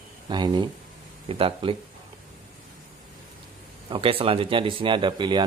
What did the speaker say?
Nah, ini kita klik. Oke, selanjutnya di sini ada pilihan.